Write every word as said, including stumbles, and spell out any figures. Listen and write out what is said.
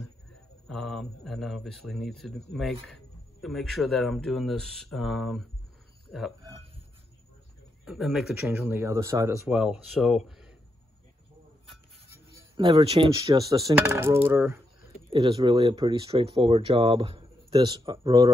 Um, and I obviously need to make, make sure that I'm doing this, um, uh, and make the change on the other side as well. So never change just a single rotor. It is really a pretty straightforward job. This rotor